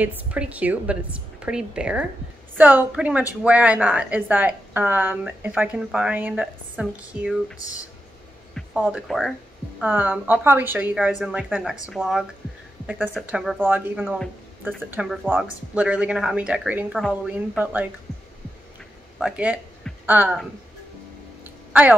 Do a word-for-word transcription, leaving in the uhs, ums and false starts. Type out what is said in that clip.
It's pretty cute, but it's pretty bare. So pretty much where I'm at is that um, if I can find some cute fall decor, um, I'll probably show you guys in like the next vlog, like the September vlog, even though the September vlog's literally gonna have me decorating for Halloween, but like, fuck it. Um, I